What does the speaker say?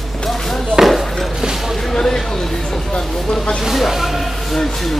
Yere yıkıldı Yusuf. O golü kaçırdı ya.